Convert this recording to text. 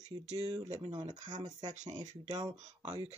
If you do, let me know in the comment section. If you don't, or you can.